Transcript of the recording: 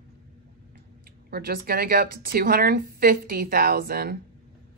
We're just gonna go up to 250,000.